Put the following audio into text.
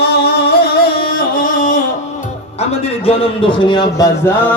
আমাদের জনম দুঃখিনী আব্বা।